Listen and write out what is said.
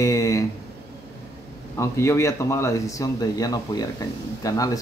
Aunque yo había tomado la decisión de ya no apoyar canales.